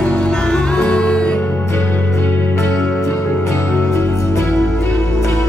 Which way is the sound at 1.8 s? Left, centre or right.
Left.